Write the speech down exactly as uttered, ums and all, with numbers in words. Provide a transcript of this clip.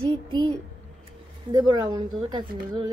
G T. Δεν προλαβαίνω να το δω, κάτσε να δω.